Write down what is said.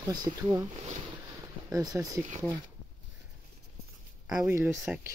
Quoi, c'est tout, hein. Ça, c'est quoi? Ah oui, le sac.